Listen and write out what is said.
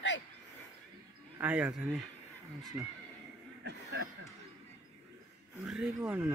आइहाल्छ नि, आउनुहोस् न। पुरै पो गर्नु।